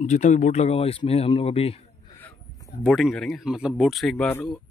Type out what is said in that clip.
जितना भी बोट लगा हुआ है इसमें हम लोग अभी बोटिंग करेंगे, मतलब बोट से एक बार।